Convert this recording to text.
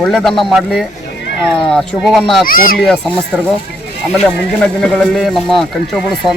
ಒಳ್ಳೆಯದನ್ನು ಮಾಡಲಿ, ಶುಭವನ್ನು ಕೋರಲಿ ಸಮಸ್ತರಿಗೂ. ಆಮೇಲೆ ಮುಂದಿನ ದಿನಗಳಲ್ಲಿ ನಮ್ಮ ಕಂಚೋಬಳು.